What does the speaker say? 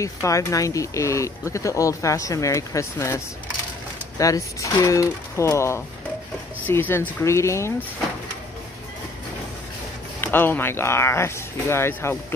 $5.98. Look at the old-fashioned Merry Christmas. That is too cool. Season's greetings. Oh my gosh, you guys, how